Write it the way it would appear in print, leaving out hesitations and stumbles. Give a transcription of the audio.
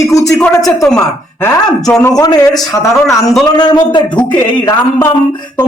কুচি করেছে তোমার? হ্যাঁ, জনগণের সাধারণ আন্দোলনের মধ্যে ঢুকে এই রামবাম।